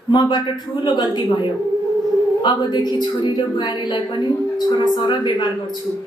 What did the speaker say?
मबाट ठूलो गल्ती भयो। अबदेखि छोरी र बुहारीलाई पनि छोरा सरह व्यवहार गर्छु।